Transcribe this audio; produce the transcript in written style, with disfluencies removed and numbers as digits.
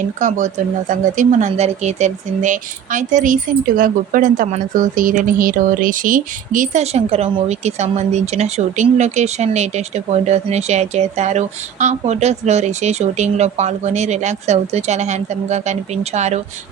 కాబోతున్న సంగతి మనందరికీ తెలిసిందే. అయితే రీసెంట్గా గుప్పెడంత మనసు సీరియల్ హీరో రిషి గీతా శంకరం మూవీకి సంబంధించిన shooting location latest ఫొటోస్ని share చేశారు. ఆ ఫొటోస్లో రిషి షూటింగ్లో పాల్గొని రిలాక్స్ అవుతూ చాలా హ్యాండ్సమ్గా కనిపించారు.